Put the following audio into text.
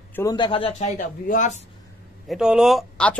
চলুন দেখা যাক শাড়িটা। ভিউয়ার্স, এটা হলো আঁচল।